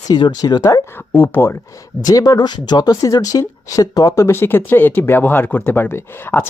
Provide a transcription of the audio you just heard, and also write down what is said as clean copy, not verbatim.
সৃজনশীলতার উপর। যে মানুষ যত সৃজনশীল সে তত বেশি ক্ষেত্রে এটি ব্যবহার করতে পারবে। আচ্ছা।